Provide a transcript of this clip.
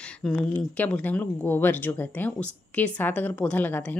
क्या बोलते हैं हम लोग, गोबर जो कहते हैं, उसके साथ अगर पौधा लगाते हैं।